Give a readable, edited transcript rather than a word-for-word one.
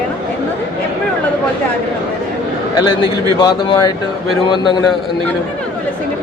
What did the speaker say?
എന്നത് എപ്പോഴും ഉള്ളത് പോലത്തെ ആഗ്രഹം തന്നെയാണ്. അല്ല, എന്തെങ്കിലും വിവാദമായിട്ട് വരുമെന്ന് അങ്ങനെ എന്തെങ്കിലും? അങ്ങനെയൊന്നുമില്ല. സിനിമ.